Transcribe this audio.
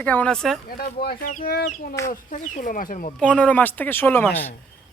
কেমন আছে? এটা বয়স আছে 15 থেকে 16 মাসের মধ্যে। 15 মাস থেকে 16 মাস। হ্যাঁ।